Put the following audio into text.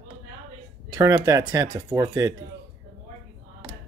Turn up that temp to 450.